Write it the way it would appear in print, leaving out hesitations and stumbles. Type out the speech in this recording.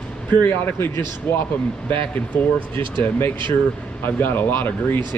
Periodically just swap them back and forth just to make sure I've got a lot of grease.